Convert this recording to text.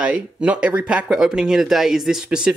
Not every pack we're opening here today is this specific.